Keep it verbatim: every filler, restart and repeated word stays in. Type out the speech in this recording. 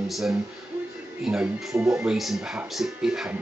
And you know, for what reason perhaps it, it hadn't.